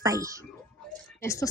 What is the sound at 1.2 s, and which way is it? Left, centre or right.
Speech, centre.